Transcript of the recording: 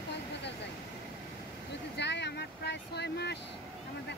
কক্সবাজার যাই, যদি যাই আমার প্রায় 6 মাস আমার।